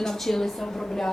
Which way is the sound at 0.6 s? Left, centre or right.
Left.